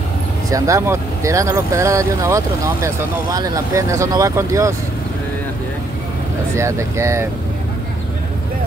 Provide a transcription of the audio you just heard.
Si andamos tirando los pedradas de uno a otro, no, hombre, eso no vale la pena, eso no va con Dios. Sí, así es. Así es de que.